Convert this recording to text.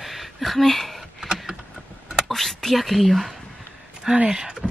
Déjame... Hostia, qué lío. A ver.